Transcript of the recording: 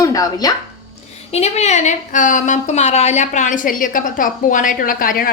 ഉണ്ടാവില്ല. ഇനിയിപ്പോൾ ഞാൻ നമുക്ക് മറാല പ്രാണിശല്യമൊക്കെ പോകാനായിട്ടുള്ള കാര്യമാണ്.